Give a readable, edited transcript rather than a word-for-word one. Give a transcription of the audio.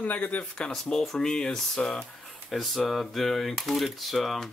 Negative, kind of small for me, is the included